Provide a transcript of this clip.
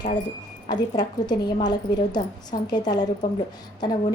మాట్లాడదు. అది ప్రకృతి నియమాలకు విరుద్ధం. సంకేతాల రూపంలో తన.